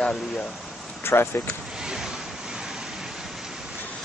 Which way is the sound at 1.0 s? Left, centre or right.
Left.